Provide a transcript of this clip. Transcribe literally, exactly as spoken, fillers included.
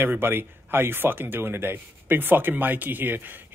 Everybody, how you fucking doing today? Big fucking Mikey here.